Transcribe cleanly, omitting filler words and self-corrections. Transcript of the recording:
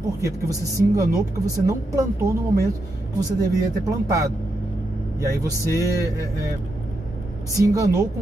Por quê? Porque você se enganou, porque você não plantou no momento que você deveria ter plantado. E aí você se enganou.